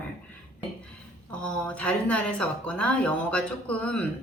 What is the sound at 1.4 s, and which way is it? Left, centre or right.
A woman's voice, centre.